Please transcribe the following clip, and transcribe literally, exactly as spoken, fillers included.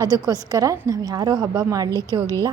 ಅದಕ್ಕೋಸ್ಕರ ನಾವು ಯಾರೂ ಹಬ್ಬ ಮಾಡಲಿಕ್ಕೆ ಹೋಗಲಿಲ್ಲ.